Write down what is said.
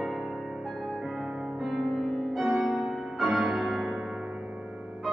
(no speech)